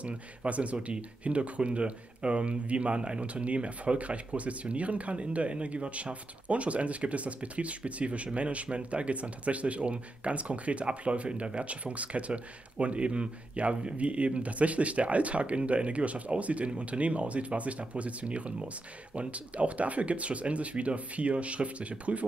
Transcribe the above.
Was sind so die Hintergründe, wie man ein Unternehmen erfolgreich positionieren kann in der Energiewirtschaft. Und schlussendlich gibt es das betriebsspezifische Management. Da geht es dann tatsächlich um ganz konkrete Abläufe in der Wertschöpfungskette und eben, ja, wie eben tatsächlich der Alltag in der Energiewirtschaft aussieht, in dem Unternehmen aussieht, was ich da positionieren muss. Und auch dafür gibt es schlussendlich wieder 4 schriftliche Prüfungen.